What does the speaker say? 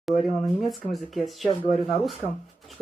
Говорила на немецком языке, а сейчас говорю на русском.